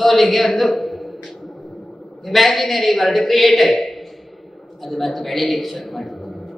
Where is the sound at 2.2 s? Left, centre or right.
Centre.